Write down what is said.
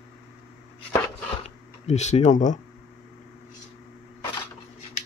Ici en bas.